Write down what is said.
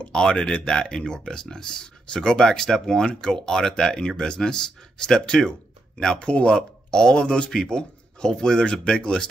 Audited that in your business. So go back, step one, go audit that in your business. Step two, now pull up all of those people. Hopefully there's a big list.